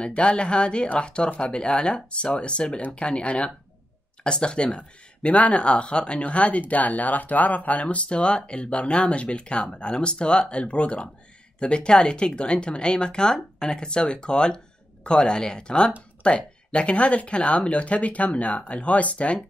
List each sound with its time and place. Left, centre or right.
0.0 s speech: left